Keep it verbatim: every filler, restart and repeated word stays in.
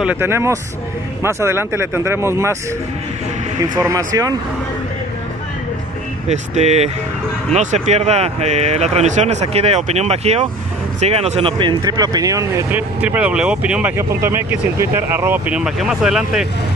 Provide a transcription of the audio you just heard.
Le tenemos, más adelante le tendremos más información. Este, no se pierda eh, las transmisiones aquí de Opinión Bajío. Síganos en, en triple opinión, eh, w w w punto opinión bajío punto m x y en Twitter, arroba opinión bajío. Más adelante.